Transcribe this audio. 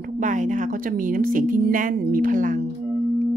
ทุกใบนะคะก็จะมีน้ำเสียงที่แน่นมีพลัง